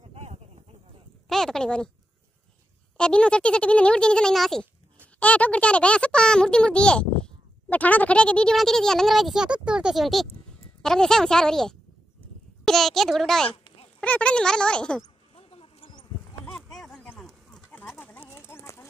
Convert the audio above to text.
कहे तो कणी कोनी। ए बिनो चढ़ती चढ़ती बिनो निवड़ती नहीं ना आसी। ए ठोकर त्यारे गया सपा मुर्दी मुर्दी है। बठाना पर खड़े के वीडियो बनाती रही, लंगर वाई दिसिया तो तोड़ते सी उनती। अरे से होशियार हो रही है। रे के धूड़ उड़ावे। पड़े पड़े नहीं मारे लो रे।